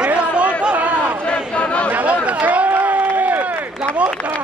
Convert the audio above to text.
¡La bota!